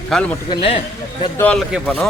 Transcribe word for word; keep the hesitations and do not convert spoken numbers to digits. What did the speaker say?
కాళ్ళు ముట్టుకునే పెద్దవాళ్ళకి పను.